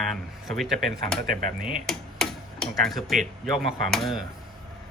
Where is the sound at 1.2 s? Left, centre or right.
Right.